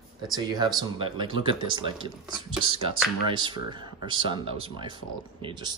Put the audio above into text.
Let's say you have some, like look at this, like you just got some rice for our son. That was my fault. You just